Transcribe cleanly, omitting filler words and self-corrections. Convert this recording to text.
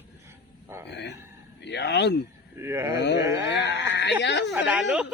Ayan. Yan. Yan. Oh, ayos. Panalo.